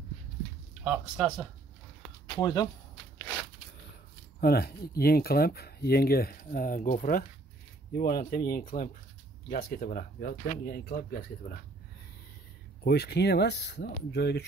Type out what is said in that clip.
Ha, qisqasi qo'ydim. Mana yangi clamp, yangi gofra. Bu variantda ham yangi clamp gasketi bilan. Bu yoqda ham yangi clamp gasketi bilan. Qo'yish qiyin emas, joyiga.